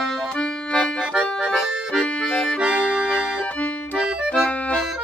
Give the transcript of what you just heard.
(no speech)